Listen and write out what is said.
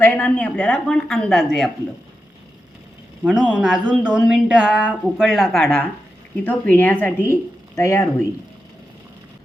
येणार नाही आपल्याला, पण अंदाजे आपलं. म्हणून अजून 2 मिनटं हा उकळला काढा की तो पिण्यासाठी तयार होईल.